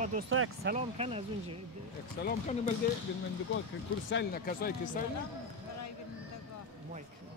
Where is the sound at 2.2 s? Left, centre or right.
Left.